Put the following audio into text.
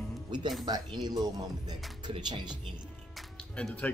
We think about any little moment that could have changed anything. And to take